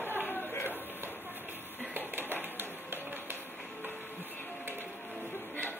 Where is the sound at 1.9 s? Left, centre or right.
Right.